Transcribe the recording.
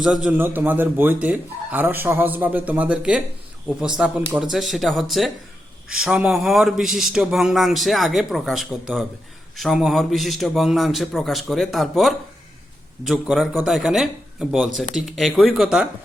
বোঝার জন্য তোমাদের বইতে আরো সহজভাবে তোমাদেরকে উপস্থাপন করেছে, সেটা হচ্ছে সমহর বিশিষ্ট ভগ্নাংশে আগে প্রকাশ করতে হবে। সমহর বিশিষ্ট ভগ্নাংশে প্রকাশ করে তারপর যোগ করার কথা এখানে বলছে। ঠিক একই কথা।